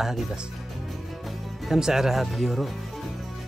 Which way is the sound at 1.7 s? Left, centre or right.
Centre.